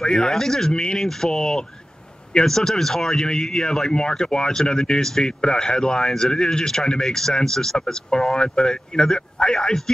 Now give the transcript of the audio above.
I think there's meaningful, you know, sometimes it's hard, you know, you have like MarketWatch and other news feeds put out headlines and they're just trying to make sense of stuff that's going on. But, you know, I feel